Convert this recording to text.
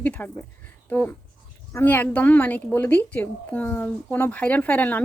থাকবে। তো আমি একদম মানে কি বলে দিই যে কোনো ভাইরাল ফাইরাল না। আমি।